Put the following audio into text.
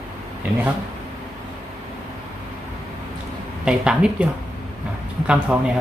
เห็นไหมครับ แตกต่างนิดเดียว ช่วงกล้ามท้องเนี่ยครับ